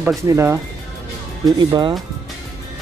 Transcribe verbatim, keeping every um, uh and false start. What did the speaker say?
Bags nila, yung iba.